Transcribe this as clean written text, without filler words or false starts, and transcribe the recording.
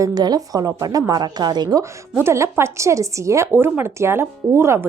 எங்களை ஃபாலோ பண்ண மறக்காதீங்க. முதல்ல பச்சரிசியை ஒரு மணித்தியால ஊற.